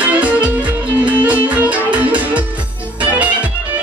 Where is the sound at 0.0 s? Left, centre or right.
Centre.